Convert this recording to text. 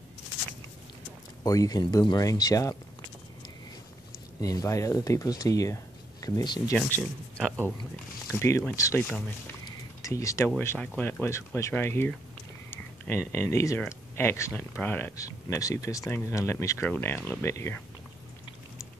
Or you can boomerang shop and invite other people to your Commission Junction. Uh-oh, computer went to sleep on me. To your stores like what's right here. And these are excellent products. Let's see if this thing is going to let me scroll down a little bit here.